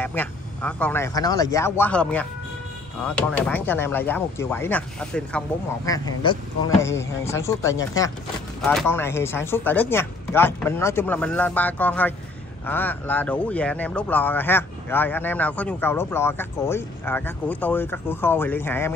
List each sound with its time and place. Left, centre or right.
0.0 s speech: centre